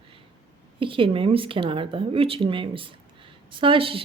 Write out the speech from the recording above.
2 ilmeğimiz kenarda, 3 ilmeğimiz sağ şiş.